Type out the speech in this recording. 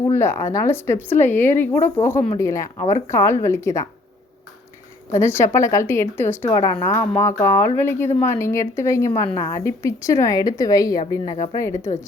ஸ்கூலில். அதனால் ஸ்டெப்ஸில் ஏறி கூட போக முடியல. அவர் கால் வலிக்குதான். வந்து செப்பலை கழட்டி எடுத்து வச்சுட்டு வாடானா, அம்மா கால் வலிக்குதுமா, நீங்கள் எடுத்து வைங்கம்மாண்ணா. அடி பிச்சிருவேன், எடுத்து வை அப்படின்னக்கப்புறம் எடுத்து வச்சு.